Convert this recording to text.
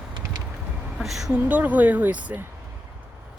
আর সুন্দর হয়েছে।